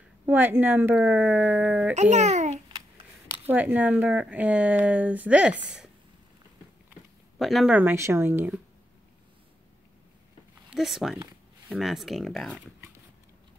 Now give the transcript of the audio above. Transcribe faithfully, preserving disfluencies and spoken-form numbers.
What number is, what number is this? What number am I showing you? This one I'm asking about.